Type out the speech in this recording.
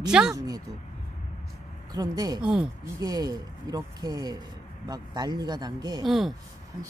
미인 중에도. 그런데 이게 이렇게 막 난리가 난 게 한